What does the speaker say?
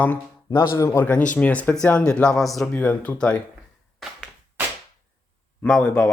Na żywym organizmie specjalnie dla Was zrobiłem tutaj mały bałagan.